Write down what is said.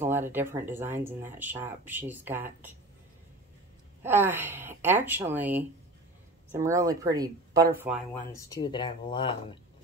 A lot of different designs in that shop. She's got actually some really pretty butterfly ones too that I love.